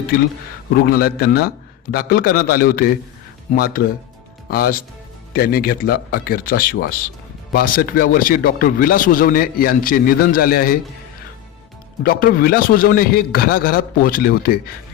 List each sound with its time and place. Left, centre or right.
0.9 s a man's voice: left
12.0 s a man's voice: left